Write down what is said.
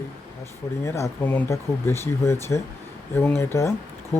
ঘাসফড়িংয়ের আক্রমণটা খুব বেশি হয়েছে এবং এটা খুব।